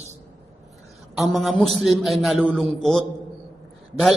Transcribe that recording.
Ang mga Muslim ay nalulungkot dahil